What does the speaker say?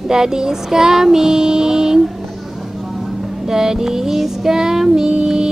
Daddy is coming. Daddy is coming.